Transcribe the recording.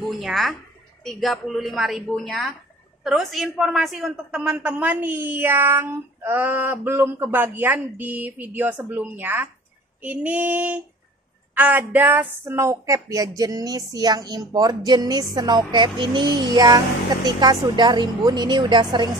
Ribunya, 35 ribunya. Terus informasi untuk teman-teman yang belum kebagian di video sebelumnya, ini ada snowcap ya, jenis yang impor, jenis snowcap ini yang ketika sudah rimbun, ini udah sering